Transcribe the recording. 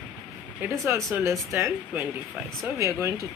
It is also less than 25. So we are going to